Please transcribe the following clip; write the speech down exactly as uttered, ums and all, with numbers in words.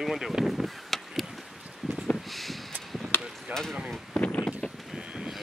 We want to do it. But guys, I mean.